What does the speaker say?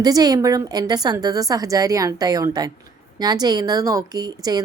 ഇത് ചെയ്യുമ്പോഴും എന്റെ സന്തത സഹചാരിയാണ് ട്ടോ യോൺടാൻ. ഞാൻ ചെയ്യുന്നത് നോക്കി ചെയ്യുന്ന.